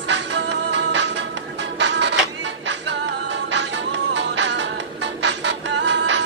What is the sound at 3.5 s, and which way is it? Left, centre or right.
Music, right.